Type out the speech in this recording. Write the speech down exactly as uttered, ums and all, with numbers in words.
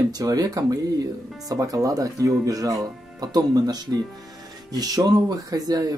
Человеком, и собака Лада от нее убежала. Потом мы нашли еще новых хозяев.